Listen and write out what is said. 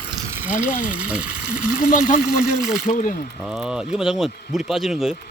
아니. 이것만 잠그면 되는 거예요, 겨울에는. 아, 이것만 잠그면 물이 빠지는 거예요?